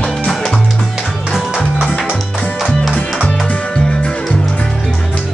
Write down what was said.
(no speech)